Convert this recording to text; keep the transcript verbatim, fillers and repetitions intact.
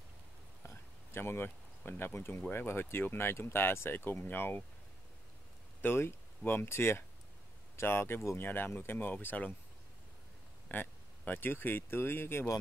À, chào mọi người, mình là Vương Trùng Quế và hồi chiều hôm nay chúng ta sẽ cùng nhau tưới Volunteer cho cái vườn nha đam nuôi cá mô phía sau lưng. Đấy. Và trước khi tưới cái vom.